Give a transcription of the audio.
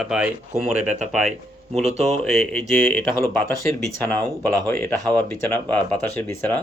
পায়, কোমরে ব্যথা পায়। মূলত এই যে এটা হলো বাতাসের বিছানাও বলা হয়, এটা হাওয়ার বিছানা বা বাতাসের বিছানা।